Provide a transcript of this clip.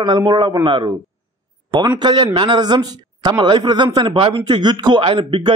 నలుమూలలా ఉన్నారు. పవన్ కళ్యాణ్ మేనరిజమ్స్ తమ లైఫ్ రిజమ్స్ అని భావించే యూత్ కు ఆయన బిగ్.